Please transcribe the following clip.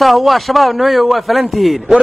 Waa shabaab nimayo, waa falantihiin.